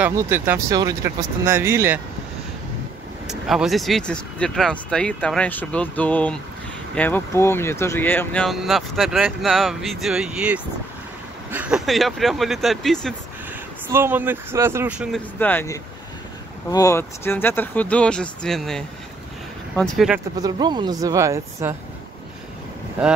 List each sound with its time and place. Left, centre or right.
0.0 s speech: centre
3.3 s speech: centre
13.5 s speech: centre
20.3 s speech: centre
23.0 s speech: centre